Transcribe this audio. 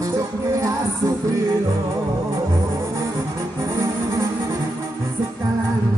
Que ha sufrido. Se calan.